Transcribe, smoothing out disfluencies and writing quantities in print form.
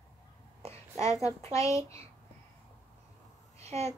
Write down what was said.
Let us play.